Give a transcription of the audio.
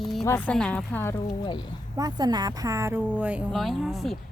วาสนาพารวย วาสนาพารวย 150